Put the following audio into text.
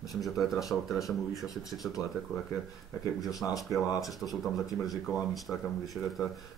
Myslím, že to je trasa, o které se mluví asi 30 let, jako jak je úžasná a skvělá, a přesto jsou tam zatím riziková místa, kam když jedete.